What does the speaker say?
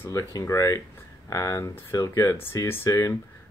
Looking great and feel good. See you soon.